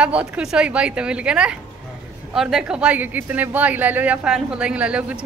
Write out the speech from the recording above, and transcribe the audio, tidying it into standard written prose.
बहुत खुश हुई भाई तो मिलके ना। और देखो भाई के कितने भाई ले लो या फैन फॉलोइंग ले लो, कुछ।